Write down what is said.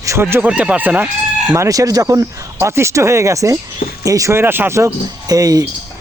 সহ্য করতে পারছে না। মানুষের যখন অতিষ্ঠ হয়ে গেছে, এই স্বৈরা শাসক এই।